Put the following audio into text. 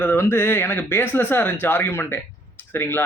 வந்து எனக்கு பேஸ்லெஸ்ஸாக இருந்துச்சு ஆர்கியூமெண்ட்டே, சரிங்களா?